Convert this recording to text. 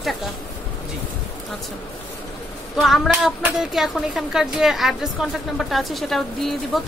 টাকা। জি। আচ্ছা, তো আমরা আপনাদেরকে এখন এখানকার যে অ্যাড্রেস কন্ট্যাক্ট নাম্বারটা আছে সেটাও দিয়ে দিব।